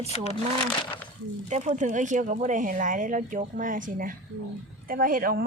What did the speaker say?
สูตรมา แต่พูดถึงเอ้ยเขียวก็บ่ได้ให้หลายได้เราจกมาสินะ แต่ว่าเฮ็ดออกมา